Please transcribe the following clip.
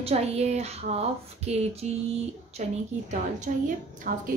चाहिए ½ kg चने की दाल चाहिए, ½ kg।